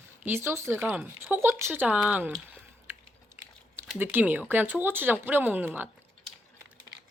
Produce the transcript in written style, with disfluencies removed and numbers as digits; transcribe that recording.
이 소스가 초고추장 느낌이에요. 그냥 초고추장 뿌려 먹는 맛.